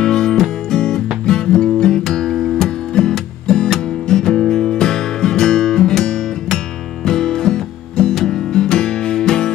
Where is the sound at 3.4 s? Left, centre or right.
Centre.